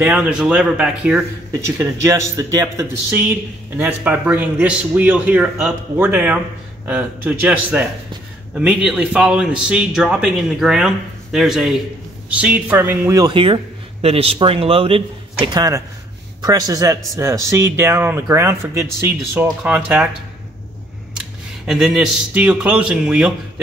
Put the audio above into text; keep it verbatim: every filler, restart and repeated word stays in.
Down, there's a lever back here that you can adjust the depth of the seed, and that's by bringing this wheel here up or down uh, to adjust that. Immediately following the seed dropping in the ground, there's a seed firming wheel here that is spring loaded that kind of presses that uh, seed down on the ground for good seed to soil contact. And then this steel closing wheel.